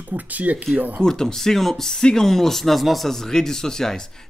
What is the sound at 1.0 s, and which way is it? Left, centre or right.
Speech, centre.